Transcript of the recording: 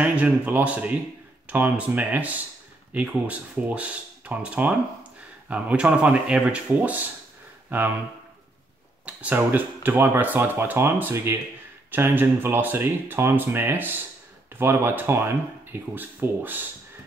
Change in velocity times mass equals force times time. We're trying to find the average force. So we'll just divide both sides by time. So we get change in velocity times mass divided by time equals force.